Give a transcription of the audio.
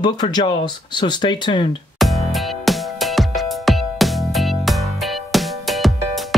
Book for Jaws, so stay tuned.